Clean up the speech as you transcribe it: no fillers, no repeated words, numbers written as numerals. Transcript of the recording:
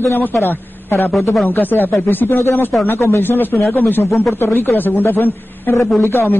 Teníamos para pronto para un cassette. Al principio no teníamos para una convención, la primera convención fue en Puerto Rico, la segunda fue en República Dominicana.